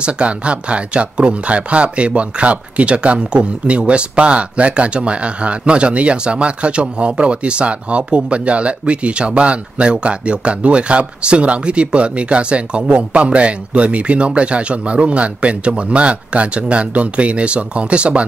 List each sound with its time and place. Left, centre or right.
0.0 s speech: right